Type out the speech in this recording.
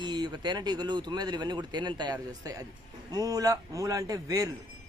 ఈ యొక్క తేనెటీగలు, తుమ్మెదలు ఇవన్నీ కూడా తేనెను తయారు చేస్తాయి. అది మూల అంటే వేర్లు.